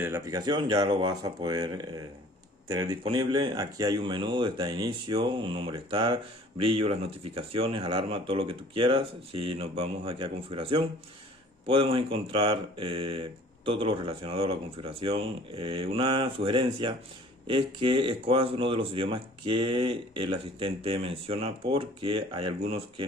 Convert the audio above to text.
La aplicación ya lo vas a poder tener disponible. Aquí hay un menú, está inicio, un no molestar, brillo, las notificaciones, alarma, todo lo que tú quieras. Si nos vamos aquí a configuración, podemos encontrar todo lo relacionado a la configuración. Una sugerencia es que escojas uno de los idiomas que el asistente menciona, porque hay algunos que